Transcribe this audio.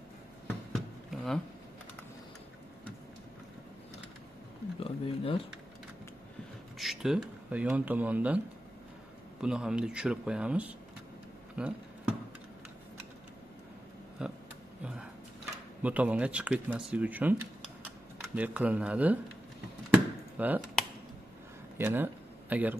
Mana. Beringlar. Tushdi va yon tomondan buni ham bunday tushirib qo'yamiz. Mana. Bu tomonga chiqib ketmasligi uchun bunday qilinadi va yana agar.